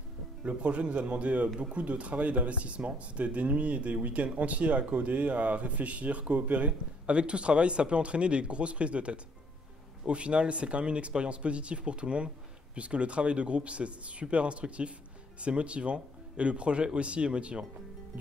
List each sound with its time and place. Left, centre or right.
0.4 s speech: right